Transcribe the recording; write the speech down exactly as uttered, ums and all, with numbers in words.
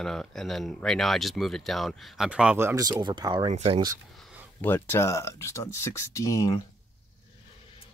And, uh, and then right now I just moved it down. I'm probably, I'm just overpowering things, but uh, just on sixteen.